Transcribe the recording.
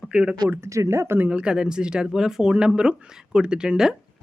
ഒക്കെ ഇവിടെ കൊടുത്തിട്ടുണ്ട്. അപ്പോൾ നിങ്ങൾക്ക് അതനുസരിച്ചിട്ട് അതുപോലെ ഫോൺ നമ്പറും കൊടുത്തിട്ടുണ്ട്.